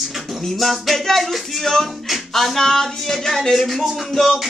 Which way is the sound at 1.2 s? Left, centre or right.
Centre.